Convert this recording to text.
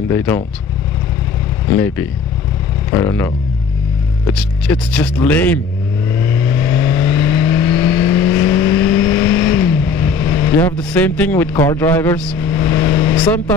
They don't. Maybe. I don't know. It's just lame. You have the same thing with car drivers. Sometimes.